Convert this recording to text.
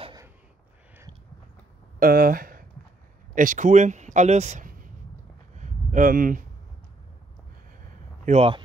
Echt cool alles. Ja.